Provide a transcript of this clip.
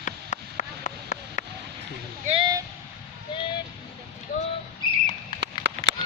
Get, set, go.